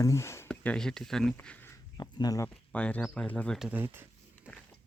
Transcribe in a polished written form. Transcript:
आणि याही ठिकाणी आपल्याला पायऱ्या पाहायला भेटत आहेत.